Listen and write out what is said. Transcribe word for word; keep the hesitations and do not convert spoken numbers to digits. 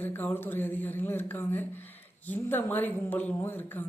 காவல்துறை அதிகாரிகளும் இருக்காங்க. இந்த மாதிரி கும்பல்களும் இருக்காங்க.